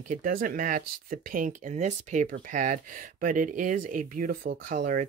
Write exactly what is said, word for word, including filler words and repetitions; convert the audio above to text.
It doesn't match the pink in this paper pad, but it is a beautiful color.